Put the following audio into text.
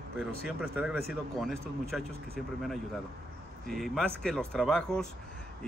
Pero siempre estaré agradecido con estos muchachos que siempre me han ayudado. Y más que los trabajos.